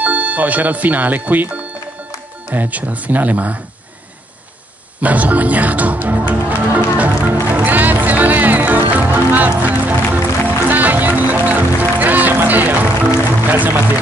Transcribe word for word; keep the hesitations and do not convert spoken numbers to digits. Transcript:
Poi c'era il finale qui. Eh, c'era il finale, ma me lo sono magnato. Grazie Valerio. Mazza. Dai, tutta. Grazie a Mattia. Grazie a Mattia.